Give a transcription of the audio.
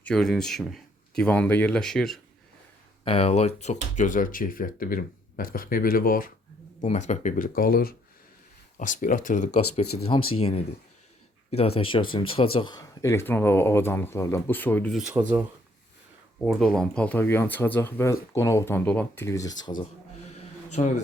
Gördüyünüz kimi divanda yerləşir. Əla, çox gözəl keyfiyyətli bir mətbəx mebeli var. Bu mətbəx mebeli qalır. Aspiratordur, qaz peçidir, hamısı yenidir. Bir daha təkrar edirəm, çıxacaq elektron avadanlıqlardan bu soyuducu çıxacaq. Orada olan paltar yuyan çıxacaq və qonaq otağında olan televizor çıxacaq. Sonra.